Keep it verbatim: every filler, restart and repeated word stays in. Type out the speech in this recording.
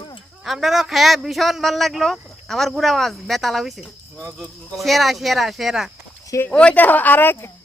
আপনারাও খায়া ভীষণ ভালো লাগলো। আমার গুড়া মাছ বেতালা হইছে, সেরা সেরা সেরা। ওই দেখো আরেক।